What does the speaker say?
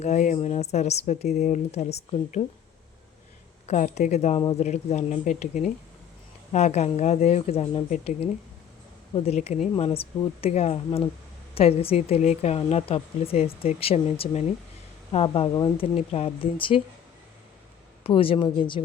యమున సరస్వతి దేవుళ్ళని తలుసుకుంటూ కార్తీక దామోదరుడికి దండం పెట్టుకుని, ఆ గంగాదేవికి దండం పెట్టుకుని వదులుకుని మనస్ఫూర్తిగా మనం తెలిసి తెలియక అన్న తప్పులు చేస్తే క్షమించమని ఆ భగవంతుని ప్రార్థించి పూజ ముగించు.